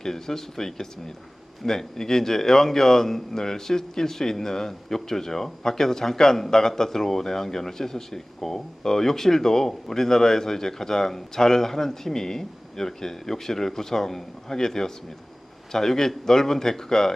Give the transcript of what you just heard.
이렇게 쓸 수도 있겠습니다. 네, 이게 이제 애완견을 씻길 수 있는 욕조죠. 밖에서 잠깐 나갔다 들어온 애완견을 씻을 수 있고, 욕실도 우리나라에서 이제 가장 잘 하는 팀이 이렇게 욕실을 구성하게 되었습니다. 자, 여기 넓은 데크가